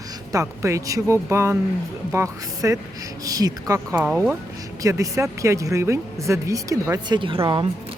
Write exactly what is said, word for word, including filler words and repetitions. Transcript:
Так, печиво бан Бахсет Хіт какао п'ятдесят п'ять гривень за двісті двадцять грам.